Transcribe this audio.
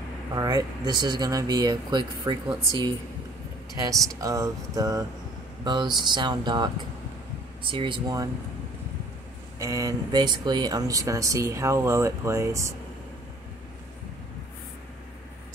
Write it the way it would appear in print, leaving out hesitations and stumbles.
Alright, this is going to be a quick frequency test of the Bose SoundDock Series 1. And basically, I'm just going to see how low it plays.